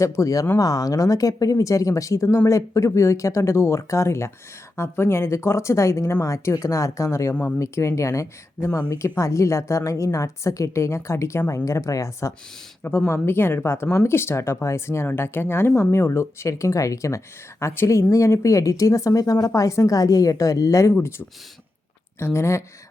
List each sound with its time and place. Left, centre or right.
0.0 s a woman's voice: left
0.6 s a woman's voice: left
13.1 s a woman's voice: left
22.2 s speech: left